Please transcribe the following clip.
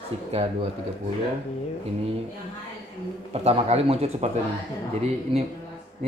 Sika 230 ini pertama kali muncul seperti ini. Jadi ini.